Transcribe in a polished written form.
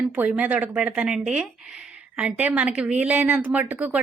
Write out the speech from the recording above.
పొయ్యి మీద ఉడకబెడతానండి. అంటే మనకి వీలైనంత మట్టుకు కూడా.